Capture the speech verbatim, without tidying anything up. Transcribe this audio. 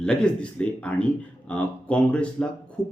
लगेच दिसले आणि अ, काँग्रेसला खूप.